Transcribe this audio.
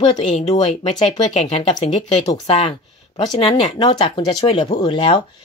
พื่อตัวเองด้วย ไม่ใช่เพื่อแข่งขันกับสิ่งที่เคยถูกสร้าง เพราะฉะนั้นเนี่ยนอกจากคุณจะช่วยเหลือผู้อื่นแล้ว